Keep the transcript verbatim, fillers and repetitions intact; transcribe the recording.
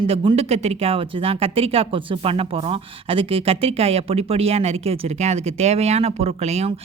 இந்த குண்டு கத்திரிக்காய் வச்சு தான் கத்திரிக்காய் கொசு பண்ண போகிறோம். அதுக்கு கத்திரிக்காயை பொடி பொடியாக நறுக்கி வச்சுருக்கேன். அதுக்கு தேவையான பொருட்களையும்.